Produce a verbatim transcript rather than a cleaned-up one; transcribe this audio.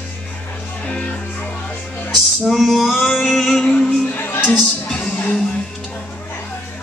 Someone disappeared.